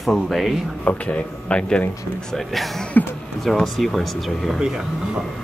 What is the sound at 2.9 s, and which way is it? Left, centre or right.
Speech, left.